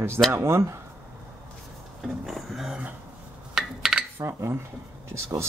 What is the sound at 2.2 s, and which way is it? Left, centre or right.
Speech, centre.